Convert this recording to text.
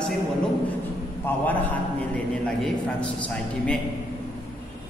से वो लोग पावर हाथ में लेने लगे फ्रेंच सोसाइटी में।